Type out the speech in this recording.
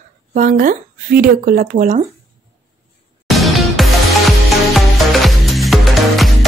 வாங்க வீடியோக்குள்ளே போகலாம்.